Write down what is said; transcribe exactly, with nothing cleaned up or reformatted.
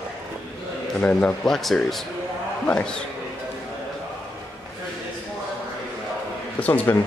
And then the Black Series. Nice. This one's been